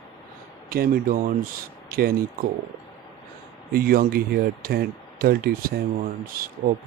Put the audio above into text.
Camidons Canico. Young hair 37 open.